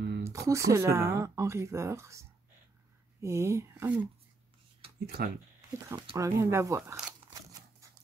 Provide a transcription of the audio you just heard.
Trousselin en reverse. Et... Ah non. Heatran. On vient de l'avoir.